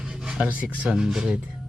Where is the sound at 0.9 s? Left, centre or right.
Centre.